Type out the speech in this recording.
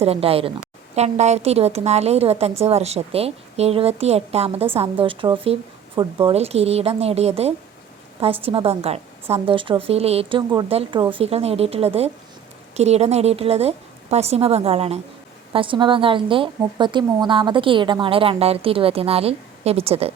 പ്രസിഡന്റായിരുന്നു. 2024-25 വർഷത്തെ 78-ാമത് സന്തോഷ് ട്രോഫി ഫുട്ബോളിൽ കിരീടം നേടിയത് പശ്ചിമ ബംഗാൾ. സന്തോഷ് ട്രോഫിയിൽ ഏറ്റവും കൂടുതൽ ട്രോഫികൾ നേടിയിട്ടുള്ളത്, കിരീടം നേടിയിട്ടുള്ളത് പശ്ചിമ ബംഗാളാണ്. പശ്ചിമ ബംഗാളിന്റെ 33-ാമത് കിരീടമാണ് 2024-ൽ ലഭിച്ചത്.